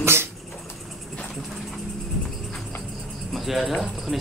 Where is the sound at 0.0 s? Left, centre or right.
Right.